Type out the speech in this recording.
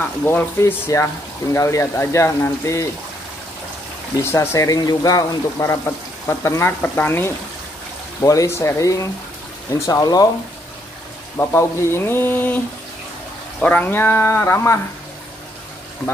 Goldfish ya. Tinggal lihat aja, nanti bisa sharing juga untuk para peternak, petani, boleh sharing. Insya Allah Bapak Ugi ini orangnya ramah.